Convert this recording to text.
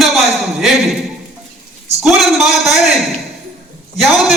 బాధ్యత ఉంది. ఏంటి స్కూల్ అంత బాగా తయారైంది, ఎవరు?